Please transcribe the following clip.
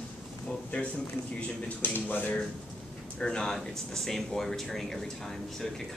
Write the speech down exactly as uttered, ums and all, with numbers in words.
Well, there's some confusion between whether or not it's the same boy returning every time, so it could.